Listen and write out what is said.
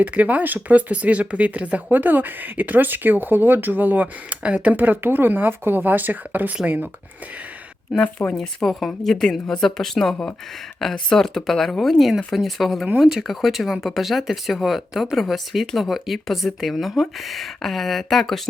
Відкриваю, щоб просто свіже повітря заходило і трошечки охолоджувало температуру навколо ваших рослинок. На фоні свого єдиного запашного сорту пеларгонії, на фоні свого лимончика хочу вам побажати всього доброго, світлого і позитивного. Також